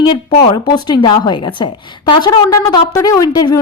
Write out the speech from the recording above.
এর পর পোস্টিং দেওয়া হয়ে গেছে। তাছাড়া অন্যান্য দপ্তরেও ইন্টারভিউ।